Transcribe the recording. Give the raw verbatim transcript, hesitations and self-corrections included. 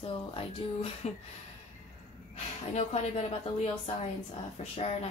So I do, I know quite a bit about the Leo signs uh, for sure, and I